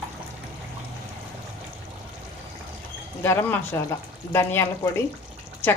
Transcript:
గరం మసాలా, ధనియాల పొడి,